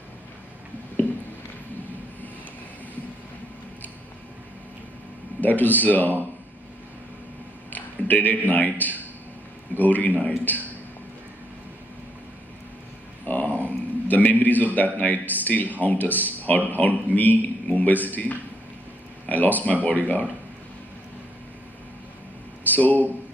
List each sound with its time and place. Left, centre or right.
5.4 s speech: left
7.7 s a sound: left
8.5 s speech: left
13.2 s a sound: left
13.7 s a man's voice: left
22.7 s a man's voice: left